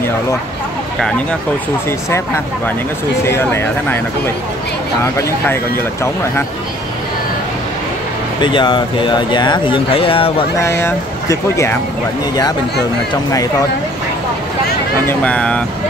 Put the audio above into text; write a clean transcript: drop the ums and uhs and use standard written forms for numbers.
Nhiều luôn. Cả những cái khu sushi set ha và những cái sushi lẻ thế này nè quý vị. Có những khay còn như là trống rồi ha. Bây giờ thì giá thì dân thấy vẫn chưa có giảm, vẫn như giá bình thường trong ngày thôi. Nhưng mà